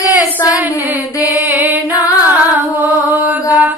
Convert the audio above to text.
दर्शन देना होगा।